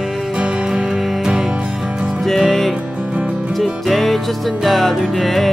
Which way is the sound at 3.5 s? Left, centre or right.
Centre.